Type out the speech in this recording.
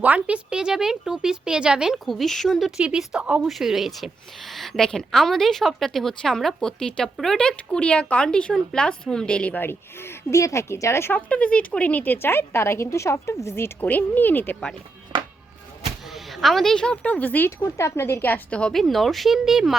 One piece পেয়ে যাবেন, two piece পেয়ে যাবেন, খুবই সুন্দর থ্রি পিস তো অবশ্যই রয়েছে। দেখেন, আমাদের শপটাতে হচ্ছে আমরা প্রতিটা product courier condition plus home delivery দিয়ে থাকি। যারা শপটা ভিজিট করে নিতে চায়, তারা কিন্তু শপটা ভিজিট করে নিয়ে নিতে পারে। আমাদের শপটা ভিজিট করতে আপনাদেরকে আসতে হবে নরসিংদী।